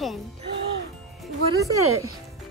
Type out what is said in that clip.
What is it?